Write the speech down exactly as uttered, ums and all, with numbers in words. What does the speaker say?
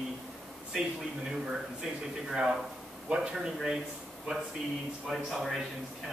Safely maneuver and safely figure out what turning rates, what speeds, what accelerations can